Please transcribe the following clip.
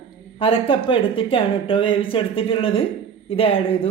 അരക്കപ്പ് എടുത്തിട്ടാണ് കേട്ടോ വേവിച്ചെടുത്തിട്ടുള്ളത്. ഇത് ആഡ് ചെയ്തു.